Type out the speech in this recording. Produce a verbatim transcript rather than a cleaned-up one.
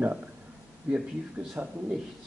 Wir Piefkes hatten nichts.